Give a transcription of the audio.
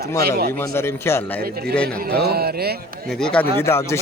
तुम्हाला इमानदार एम खेळायला दिराय ना तो. अरे. नाही, एखादी दिदा ऑब्जेक्शन.